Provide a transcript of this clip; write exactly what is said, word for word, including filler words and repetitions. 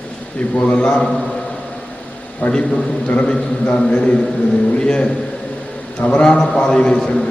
இப்போதெல்லாம் படிப்புக்கும் திறமைக்கும் தான் வேலை இருக்கிறதே ஒழிய தவறான பாதையிலே சென்று.